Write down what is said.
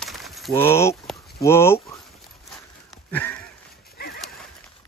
Whoa, whoa.